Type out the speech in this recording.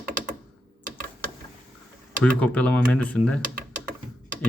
Kuyu kopyalama menüsünde.